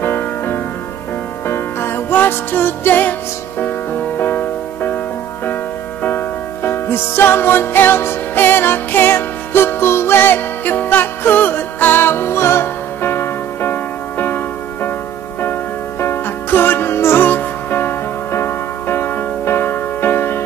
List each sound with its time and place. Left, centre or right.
0.0 s music: left
6.0 s music: left
16.0 s music: left